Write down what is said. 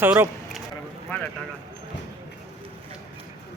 Saurabh. माझा टाका.